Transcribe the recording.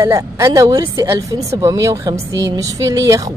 لا، أنا ورثي 2750، مش في ليا.